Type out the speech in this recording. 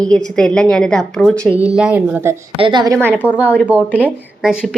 അംഗീകരിച്ച് തരില്ല, ഞാനിത് അപ്രൂവ് ചെയ്യില്ല എന്നുള്ളത്. അതായത് അവർ മനഃപൂർവ്വം ആ ഒരു ബോട്ടിൽ നശിപ്പിക്കും.